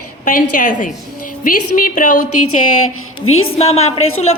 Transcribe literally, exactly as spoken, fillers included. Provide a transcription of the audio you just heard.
પંચ્યાસી. વીસમી પ્રવૃત્તિ છે. વીસમાં આપણે શું?